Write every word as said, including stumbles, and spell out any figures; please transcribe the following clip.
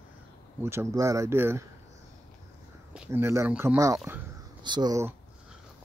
which I'm glad I did. And they let them come out. So.